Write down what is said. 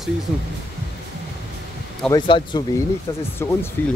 Season. Aber ist halt zu wenig, das ist zu uns viel.